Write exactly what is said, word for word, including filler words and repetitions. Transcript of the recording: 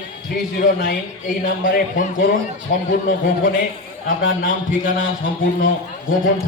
Three zero nine এই নাম্বারে phone করুন, সম্পূর্ণ গোপনে, আপনার নাম ঠিকানা সম্পূর্ণ গোপন।